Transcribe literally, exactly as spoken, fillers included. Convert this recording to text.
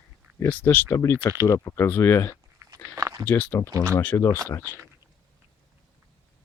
Jest też tablica, która pokazuje, gdzie stąd można się dostać.